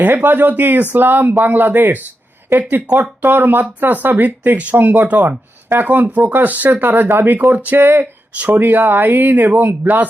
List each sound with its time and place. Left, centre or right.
0.0 s speech: right
7.3 s speech: right
7.8 s speech: right